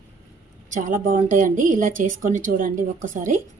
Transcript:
చాలా బాగుంటాయండి. ఇలా చేసుకొని చూడండి ఒక్కసారి.